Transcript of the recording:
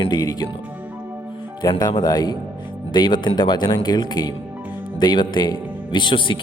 വേണ്ടിയിരിക്കുന്നു. രണ്ടാമതായി, ദൈവത്തിന്റെ വചനം കേൾക്കുകയും ദൈവത്തെ വിശ്വസിക്കുകയും.